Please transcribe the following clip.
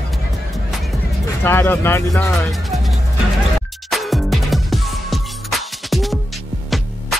It's tied up 99.